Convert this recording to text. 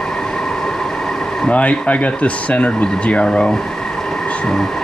Now I got this centered with the DRO, so.